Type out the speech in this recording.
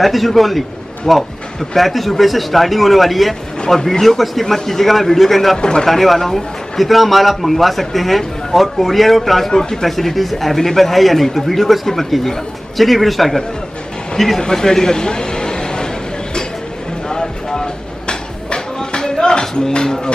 35 रुपये ओनली। वाह, तो 35 रुपये से स्टार्टिंग होने वाली है। और वीडियो को स्किप मत कीजिएगा, मैं वीडियो के अंदर आपको बताने वाला हूँ कितना माल आप मंगवा सकते हैं और कोरियर और ट्रांसपोर्ट की फैसिलिटीज़ अवेलेबल है या नहीं, तो वीडियो को स्किप मत कीजिएगा। चलिए वीडियो स्टार्ट करते हैं। ठीक है sir, first variety दिखा दीजिए। इसमें।